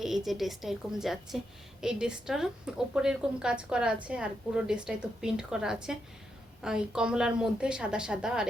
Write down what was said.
এই যে ড্রেসটা এরকম যাচ্ছে, এই ড্রেসটার ওপরে এরকম কাজ করা আছে, আর পুরো ড্রেসটাই তো প্রিন্ট করা আছে, এই কমলার মধ্যে সাদা সাদা। আর